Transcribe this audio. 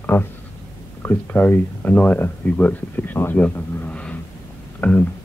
Us, Chris Parry, Anita, who works at Fiction as well.